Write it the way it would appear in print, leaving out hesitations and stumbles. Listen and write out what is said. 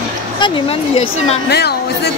那你们也是吗？没有，我是。